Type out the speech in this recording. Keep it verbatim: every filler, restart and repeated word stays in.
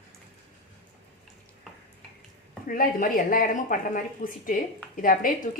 ஃபுல்லாக இது மாதிரி எல்லா இடமும் படுற மாதிரி பூசிட்டு இதை அப்படியே தூக்கி.